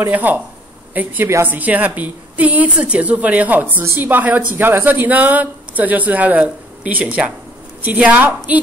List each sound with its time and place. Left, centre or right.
0.0 s speech: right